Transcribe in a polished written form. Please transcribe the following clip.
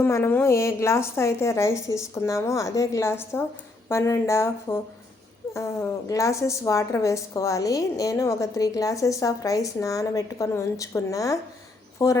మనము ఏ గ్లాస్తో అయితే రైస్ తీసుకున్నామో అదే గ్లాస్తో 1.5 గ్లాసెస్ వాటర్ వేసుకోవాలి. నేను ఒక 3 glasses of rice నానబెట్టుకొని ఉంచుకున్న. 4.